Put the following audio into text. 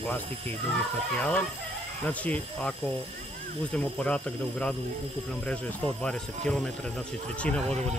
Plastike i drugih materijala. Znači, ako uzmemo podatak da u gradu ukupna mreža je 120 km, znači trećina vodovodne